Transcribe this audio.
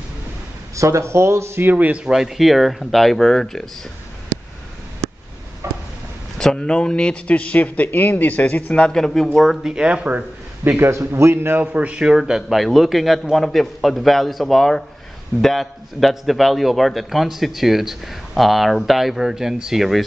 So the whole series right here diverges. So no need to shift the indices. It's not going to be worth the effort because we know for sure that by looking at one of the values of r, that's the value of r that constitutes our divergent series.